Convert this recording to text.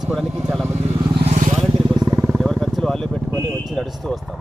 చేసుకోవడానికి చాలామంది వాలంటీర్లు వస్తారు. ఎవరి ఖర్చులు వాళ్ళే పెట్టుకొని వచ్చి నడుస్తూ వస్తాం.